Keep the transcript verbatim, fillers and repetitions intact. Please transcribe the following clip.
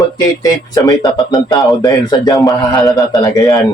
Magte-tape sa may tapat ng tao dahil sadyang mahahalata talaga yan.